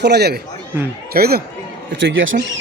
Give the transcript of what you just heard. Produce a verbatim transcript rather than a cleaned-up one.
খোলা যাবে? হুম। যাবে তো? একটু এগিয়ে আসুন।